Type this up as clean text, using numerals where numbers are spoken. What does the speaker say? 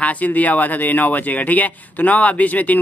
हासिल दिया हुआ था, तो ये 9 बचेगा, ठीक है। तो 9 आप बीच में 3।